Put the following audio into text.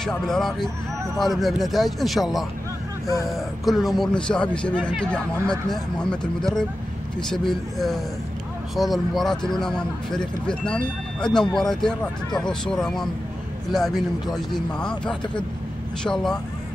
الشعب العراقي يطالبنا بنتائج، ان شاء الله كل الأمور ننساها في سبيل ان تنجح مهمتنا، مهمة المدرب في سبيل خوض المباراة الأولى امام الفريق الفيتنامي. عندنا مباراتين راح تتضح الصورة امام اللاعبين المتواجدين معاه، فاعتقد ان شاء الله.